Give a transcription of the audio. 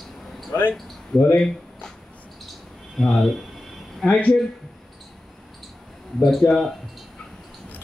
Rolling. Rolling. Action. बच्चा।